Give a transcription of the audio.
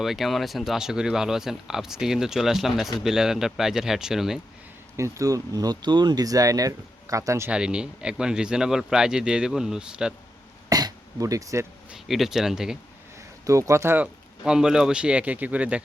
সবাই কেমন আছেন? তো আশা করি ভালো আছেন। আজকে কিন্তু চলে আসলাম মেসেজ বিলাল এন্টারপ্রাইজের হেড শোরুমে, কিন্তু নতুন ডিজাইনের কাতান শাড়ি নিয়ে একবার রিজনেবল প্রাইজে দিয়ে দেবো নুসরাত বুটিক্সের ইউটিউব চ্যানেল থেকে। তো কথা কম বলে অবশ্যই একে একে করে।